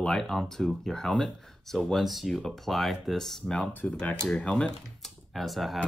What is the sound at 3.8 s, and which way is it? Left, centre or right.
Speech, left.